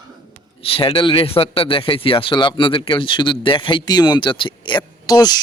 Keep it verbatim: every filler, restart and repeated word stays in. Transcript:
Saddle রেসারটা দেখাইছি, আসলে আপনাদেরকে শুধু দেখাইতেই মন চাচ্ছে, এত।